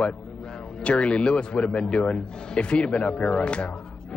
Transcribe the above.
What Jerry Lee Lewis would have been doing if he'd have been up here right now.